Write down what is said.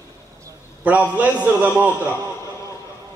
Pra vëllezër dhe motra.